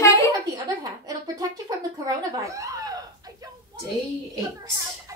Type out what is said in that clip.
You have the other half. It'll protect you from the coronavirus. Day 8.